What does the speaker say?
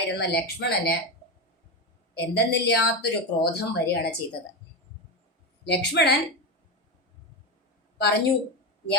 ലക്ഷ്മണന് എന്തെന്നില്ലാത്തൊരു ക്രോധം വരികയാണ് ചെയ്തത്. ലക്ഷ്മണൻ പറഞ്ഞു,